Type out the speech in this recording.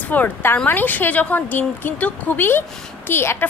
Fourth. তার মানে সে যখন ডিম কিন্তু খুবই কি একটা।